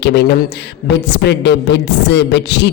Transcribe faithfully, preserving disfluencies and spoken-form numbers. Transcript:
வேணும். Bed spread, pets, bedsheet.